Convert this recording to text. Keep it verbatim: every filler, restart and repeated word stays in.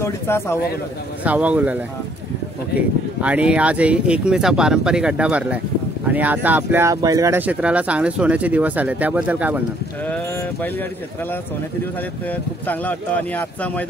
जोडीचा सहावा गुलाल आहे. सहावा गुलाल आहे. ओके. आणि आज ए- एक मेचा पारंपरिक अड्डा भरलाय आणि आता आपल्या बैलगाडा क्षेत्राला चांगले सोन्याचे दिवस आले, त्याबद्दल काय बोलणार? अ, बैलगाडी क्षेत्राला सोन्याचे दिवस आले तर खूप चांगला वाटतं आणि आजचा मैदान.